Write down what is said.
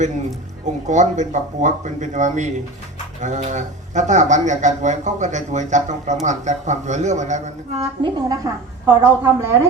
เป็นองค์กรเป็นปักพวกเป็นว่ามี สถาบันอย่างการช่วยเขาก็จะช่วยจัดต้องประมาณจัดความช่วยเหลือมาได้มัน นิดนึงนะคะ พอเราทำแล้ว